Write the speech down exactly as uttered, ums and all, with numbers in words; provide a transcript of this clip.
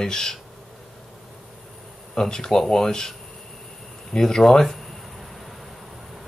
Anti-clockwise. Near the drive.